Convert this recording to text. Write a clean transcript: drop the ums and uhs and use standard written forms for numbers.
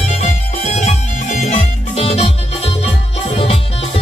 (no speech)